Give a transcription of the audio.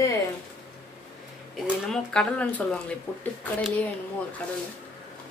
இது என்னமோ கடலைன்னு சொல்லுவாங்களே, பொட்டுக்கடலையே என்னமோ ஒரு கடலை.